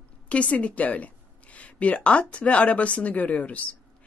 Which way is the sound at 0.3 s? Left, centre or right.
Left.